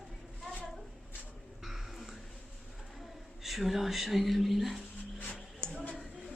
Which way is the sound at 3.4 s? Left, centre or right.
Centre.